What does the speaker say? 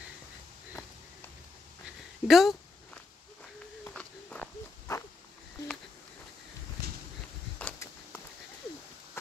Go.